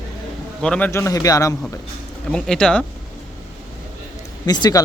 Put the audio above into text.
গরমের জন্য হেভি আরাম হবে। এবং এটা মিষ্টি কালার।